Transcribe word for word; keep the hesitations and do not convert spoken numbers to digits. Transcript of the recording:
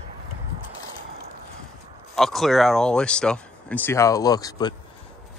I'll clear out all this stuff and see how it looks, but.